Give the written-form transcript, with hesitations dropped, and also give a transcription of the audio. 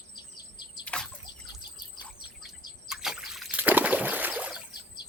(no speech)